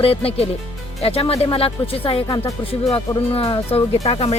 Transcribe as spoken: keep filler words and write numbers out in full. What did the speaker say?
प्रयत्न केले. याच्यामध्ये मला कृषी सहाय्यक आमचा कृषी विभागाकडून अ, सौ गीता कांबळे.